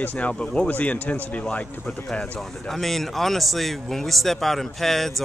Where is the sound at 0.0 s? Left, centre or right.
Left.